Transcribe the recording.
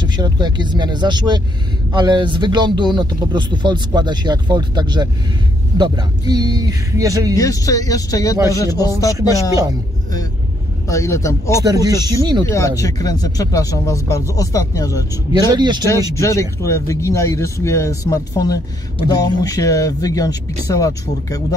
Czy w środku jakieś zmiany zaszły, ale z wyglądu, no to po prostu Fold składa się jak Fold, także dobra. I jeżeli... Jeszcze jedna właśnie, rzecz, bo ostatnia... Chyba śpią. A ile tam? O, 40 minut prawie. ja Cię kręcę, przepraszam was bardzo. Ostatnia rzecz. Jeżeli jeszcze nie śpicie. Jerry, które wygina i rysuje smartfony, udało mu się wygiąć Pixela 4.